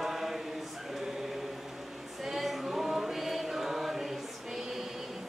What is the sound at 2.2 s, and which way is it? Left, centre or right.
Choir, centre.